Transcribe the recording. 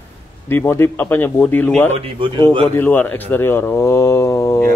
Dimodif apanya, bodi luar? Bodi luar. Bodi luar eksterior. Oh.